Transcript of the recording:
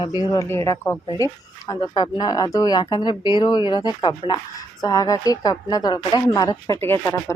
ಬೀರುವಲ್ಲಿ ಇಡೋಕ್ಕೆ ಹೋಗಬೇಡಿ. ಒಂದು ಕಬ್ಬಣ ಅದು, ಯಾಕಂದರೆ ಬೀರು ಇರೋದೇ ಕಬ್ಬಣ. ಸೊ ಹಾಗಾಗಿ ಕಬ್ಬಣದೊಳಗಡೆ ಮರದ ಪೆಟ್ಟಿಗೆ ಥರ ಬರುತ್ತೆ.